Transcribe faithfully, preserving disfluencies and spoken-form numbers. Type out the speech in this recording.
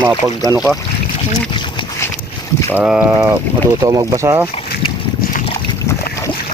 Mapag ano ka. Para matuto magbasa.